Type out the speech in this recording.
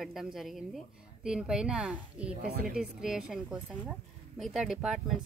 పెట్టడం జరిగింది. దీనిపైన ఈ ఫెసిలిటీస్ క్రియేషన్ కోసంగా మిగతా డిపార్ట్మెంట్స్.